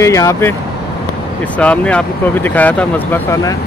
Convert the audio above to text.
यहाँ पे इस सामने आपको अभी दिखाया था मज़बा खाना है।